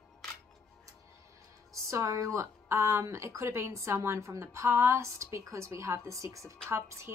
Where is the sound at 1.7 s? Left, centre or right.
Right.